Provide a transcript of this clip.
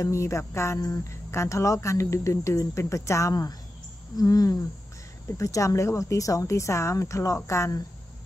มีแบบการทะเลาะกันดึกๆดื่นๆเป็นประจำ เป็นประจำเลยเขาบอกตี 2ตี 3ทะเลาะกัน